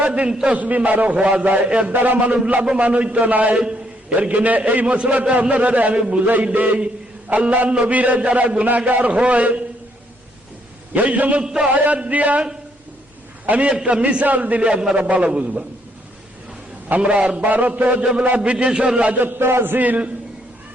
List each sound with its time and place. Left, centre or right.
0.3 s a man's voice: centre
0.5 s a man's voice: right
6.2 s a man's voice: right
10.9 s a man's voice: right
11.4 s a man's voice: centre
13.4 s a man's voice: right
17.0 s a man's voice: right
19.1 s a man's voice: right
19.5 s a man's voice: right
19.7 s a man's voice: right